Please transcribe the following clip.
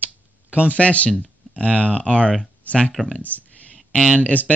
confession are sacraments, and especially.